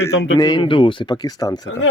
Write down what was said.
Там таке Не індуси, пакистанці там.